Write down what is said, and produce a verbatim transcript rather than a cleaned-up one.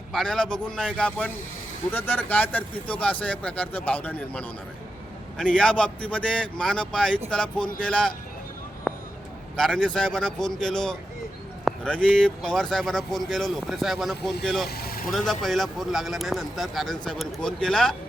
पाण्याला बघून नाही का आपण कुठं तर काय तर पितो का, असं या प्रकारचं भावना निर्माण होणार आहे. आणि या बाबतीमध्ये मानपा आयुक्ताला फोन केला, कारंजे साहेबांना फोन केलो, रवी पवार साहेबांना फोन केलो, लोकरे साहेबांना फोन केलो, कोणाचा पहिला फोन लागला नाही. नंतर कारंजे साहेबांनी फोन केला.